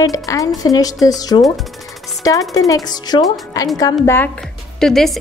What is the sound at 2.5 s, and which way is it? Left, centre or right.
A woman's voice, centre.